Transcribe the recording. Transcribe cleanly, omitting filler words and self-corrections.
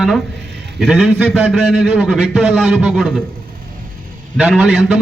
Residency factory అనేది ఒక వ్యక్తి వల్ల ఆగిపోకూడదు. దానివల్ల ఎంత